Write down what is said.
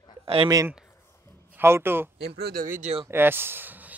I mean, how to improve the video. Yes.